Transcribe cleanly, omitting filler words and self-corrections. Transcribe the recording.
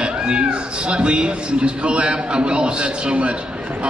Please, please, and just collab. I would love that so much.